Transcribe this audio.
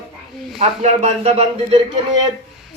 আপনার বান্দা বান্দিদেরকে নিয়ে।